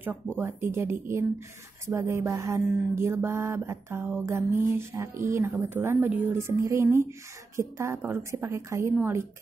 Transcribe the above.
Cocok buat dijadiin sebagai bahan jilbab atau gamis syar'i. Nah, kebetulan baju Yuli sendiri ini kita produksi pakai kain walik.